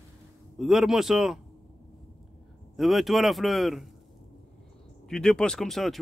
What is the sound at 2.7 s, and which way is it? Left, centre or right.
Speech, centre.